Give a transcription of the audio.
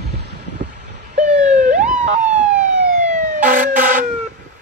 (no speech)